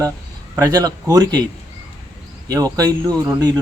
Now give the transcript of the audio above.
ప్రజల కోరిక ఇది. ఏ ఒక్క ఇల్లు రెండు ఇల్లు.